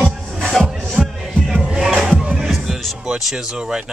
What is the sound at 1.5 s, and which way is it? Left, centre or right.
Music, centre.